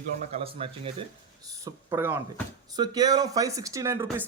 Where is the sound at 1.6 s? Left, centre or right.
Centre.